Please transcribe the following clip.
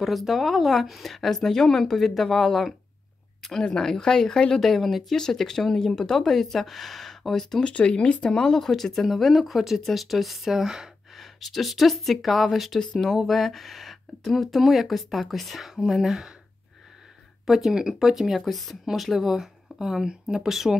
пороздавала, знайомим повіддавала. Не знаю, хай людей вони тішать, якщо вони їм подобаються. Ось, тому що і місця мало, хочеться новинок, хочеться щось цікаве, щось нове. Тому якось так ось у мене. Потім якось, можливо, напишу.